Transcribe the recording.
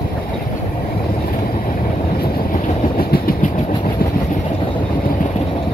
(no speech)